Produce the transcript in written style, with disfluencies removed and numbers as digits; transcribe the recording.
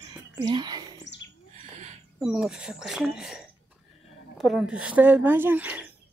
Bien, como en otras ocasiones, por donde ustedes vayan.